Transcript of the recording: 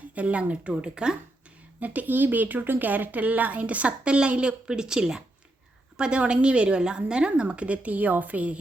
എല്ലാം അങ്ങ് ഇട്ട് കൊടുക്കുക. എന്നിട്ട് ഈ ബീട്രൂട്ടും ക്യാരറ്റെല്ലാം അതിന്റെ സത്തെല്ലാം അതിൽ പിടിച്ചില്ല, അപ്പോൾ അത് ഉണങ്ങി വരുമല്ലോ. അന്നേരം നമുക്കിത് തീ ഓഫ്.